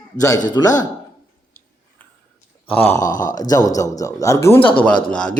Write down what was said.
जायचं तुला? हा हा हा, जाऊ जाऊ जाऊ. अरे घेऊन जातो बाळा तुला.